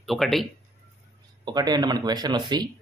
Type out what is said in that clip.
ఒకటి అంటే మనకి వెస్టర్న్లో సి.